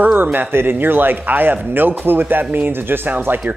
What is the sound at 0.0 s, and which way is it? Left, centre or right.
Speech, right.